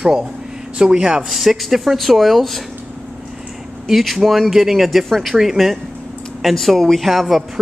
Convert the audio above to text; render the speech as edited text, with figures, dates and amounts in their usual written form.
So we have 6 different soils, each one getting a different treatment, and so we have a